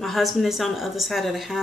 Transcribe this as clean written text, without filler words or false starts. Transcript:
My husband is on the other side of the house.